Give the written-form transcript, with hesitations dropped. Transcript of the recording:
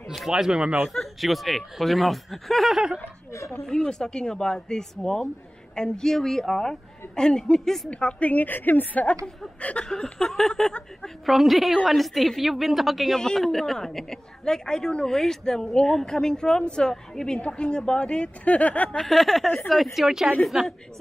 There's flies going in my mouth. She goes, "Hey, close your mouth." He was talking about this worm, and here we are, and he's nothing himself. From day one, Steve, you've been talking about it. One. Like, I don't know where's the worm coming from, so you've been talking about it. So it's your chance now.